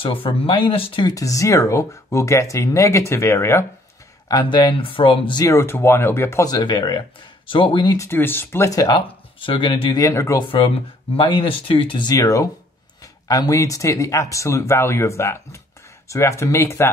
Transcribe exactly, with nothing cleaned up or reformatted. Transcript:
So from minus two to zero, we'll get a negative area, and then from zero to one, it'll be a positive area. So what we need to do is split it up. So we're gonna do the integral from minus two to zero, and we need to take the absolute value of that. So we have to make that